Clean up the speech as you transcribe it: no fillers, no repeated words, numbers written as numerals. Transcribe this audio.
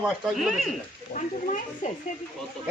মাছ টাছগুলো বেশি।